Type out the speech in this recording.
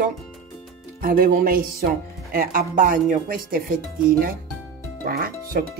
Avevo messo a bagno queste fettine qua sottili.